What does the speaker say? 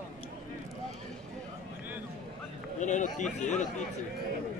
Eno, eno tice, eno tice.